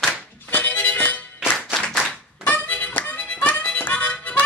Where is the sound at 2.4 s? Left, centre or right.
Left.